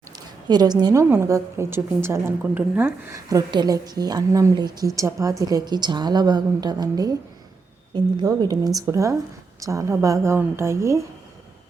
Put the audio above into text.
ఈరోజు నేను మునగాకు ఫ్రై చూపించాలనుకుంటున్నా. రొట్టెలకి, అన్నంలోకి, చపాతీలకి చాలా బాగుంటుందండి. ఇందులో విటమిన్స్ కూడా చాలా బాగా ఉంటాయి.